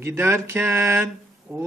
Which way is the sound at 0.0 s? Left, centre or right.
Right.